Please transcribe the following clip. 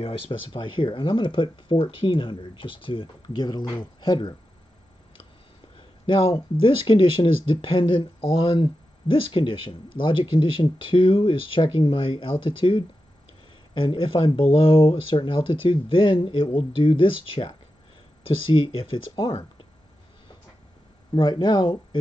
I specify here. And I'm going to put 1400 just to give it a little headroom. Now, this condition is dependent on this condition. Logic condition 2 is checking my altitude. And if I'm below a certain altitude, then it will do this check to see if it's armed. Right now,